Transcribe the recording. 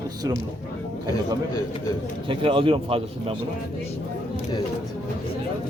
Isırım bunu. Kaymakamım. Evet. Tekrar alıyorum fazlasını ben bunu. Evet.